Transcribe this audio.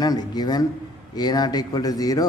Given a not equal to 0.